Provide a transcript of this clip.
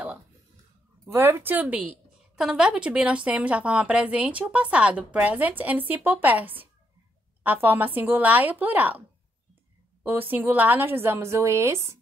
Verb to be. Então, no verbo to be nós temos a forma presente e o passado, present and simple past. A forma singular e o plural. O singular nós usamos o is.